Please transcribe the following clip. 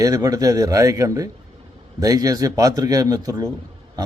ఏది పడితే అది రాయకండి. దయచేసి పాత్రికేయ మిత్రులు.